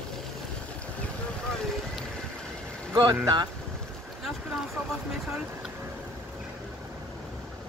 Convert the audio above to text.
Gotta. När skulle han sova hos mig, sa du?